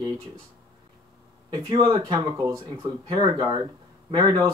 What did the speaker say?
pHs. A few other chemicals include Paragard, Meridol's